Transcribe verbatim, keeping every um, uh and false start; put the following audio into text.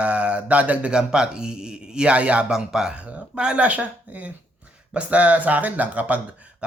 Dadagdagan pa at i- i- iyayabang pa. Bahala siya. Eh, basta sa akin lang, kapag.